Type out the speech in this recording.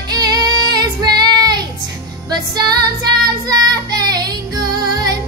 Is great, but sometimes life ain't good.